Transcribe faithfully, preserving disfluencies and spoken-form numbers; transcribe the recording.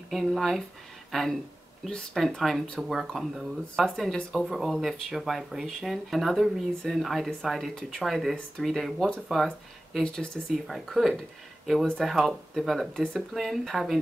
In life and just spent time to work on those. Fasting just overall lifts your vibration. Another reason I decided to try this three-day water fast is just to see if I could. It was to help develop discipline, having